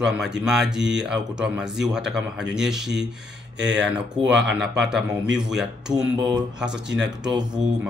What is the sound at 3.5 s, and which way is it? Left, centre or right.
Speech, right.